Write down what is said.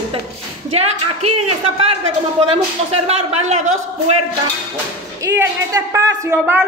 Ya aquí en esta parte, como podemos observar, van las dos puertas. Y en este espacio va